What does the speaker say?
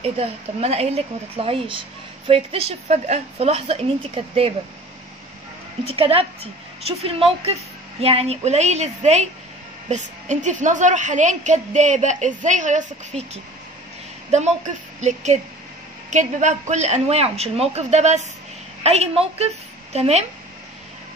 إيه ده؟ طب ما أنا قايل لك ما تطلعيش. فيكتشف فجأة في لحظة ان انت كدابة، انت كدبتي. شوفي الموقف يعني قليل إزاي، بس انت في نظره حاليا كدابة، إزاي هيثق فيكي؟ ده موقف للكذب، كذب بقى بكل أنواعه، مش الموقف ده بس، اي موقف، تمام.